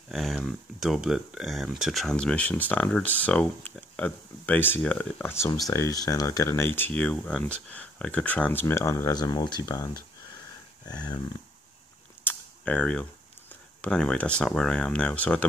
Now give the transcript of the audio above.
doublet to transmission standards. So basically at some stage then I'll get an ATU and I could transmit on it as a multiband aerial. But anyway, that's not where I am now. So at the